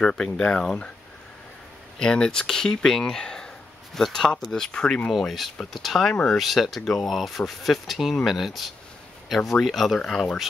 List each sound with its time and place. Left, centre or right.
0.0 s speech: centre
2.0 s speech: centre
4.6 s speech: centre
5.7 s speech: centre